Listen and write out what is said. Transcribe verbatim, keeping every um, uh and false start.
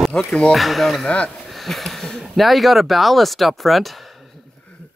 Hook and we'll all go down in that. Now you got a ballast up front.